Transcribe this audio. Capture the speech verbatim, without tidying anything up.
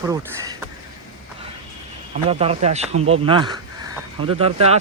উপরে উঠছি। আমরা দাঁড়াতে আর সম্ভব না, আমাদের দাঁড়াতে আর।